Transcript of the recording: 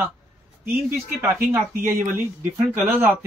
3 piece की packing आती है ये वाली, डिफरेंट कलर्स आते।